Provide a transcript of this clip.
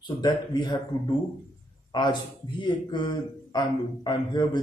So that we have to do. आज भी एक I am here.